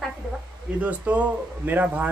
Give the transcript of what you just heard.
ये दोस्तों मेरा।